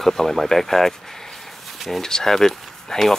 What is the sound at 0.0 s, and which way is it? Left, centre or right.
Speech, centre.